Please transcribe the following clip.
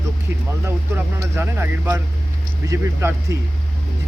দক্ষিণ, মালদা উত্তর আপনারা জানেন আগেরবার বিজেপির প্রার্থী।